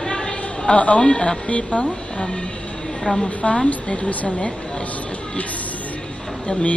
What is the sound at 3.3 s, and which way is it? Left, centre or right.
Speech, left.